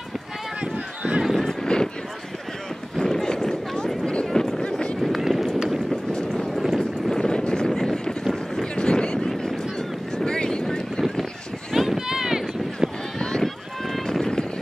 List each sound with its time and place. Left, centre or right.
0.6 s run: right
1.2 s honk: centre
1.5 s a sound: centre
3.0 s a sound: centre
5.2 s run: centre
6.1 s boat: centre
6.5 s vehicle: centre
6.8 s vehicle: centre
9.4 s boat: centre
11.7 s a sound: centre
13.2 s run: centre